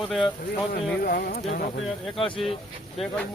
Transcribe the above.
76, 76, 276, 81, 2.